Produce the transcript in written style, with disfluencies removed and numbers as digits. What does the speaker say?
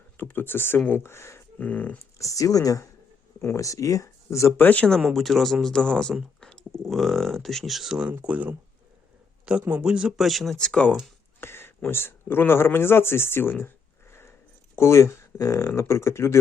Тобто це символ зцілення. Ось, і запечена, мабуть, разом з дагазом, точніше, зеленим кольором. Так, мабуть, запечена. Цікаво. Ось, руна гармонізації зцілення. Коли, наприклад, людина.